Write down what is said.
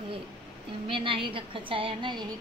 एमे नहीं रखा चाहे ना, यही।